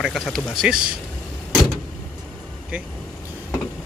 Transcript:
Mereka satu basis. Oke.